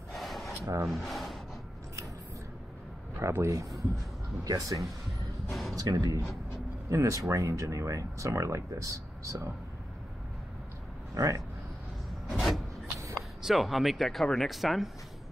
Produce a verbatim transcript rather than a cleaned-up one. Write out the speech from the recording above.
Um, probably, I'm guessing it's gonna be in this range anyway, somewhere like this. So, all right. So I'll make that cover next time.